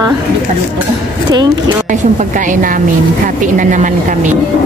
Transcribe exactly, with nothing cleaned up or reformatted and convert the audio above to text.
Hindi pa luto. Thank you. Guys, yung pagkain namin, hati na naman kami.